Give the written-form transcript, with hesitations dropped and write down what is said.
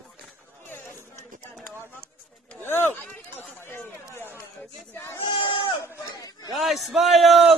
Yo! Guys, smile!